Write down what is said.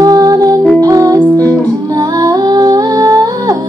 On and pause tonight.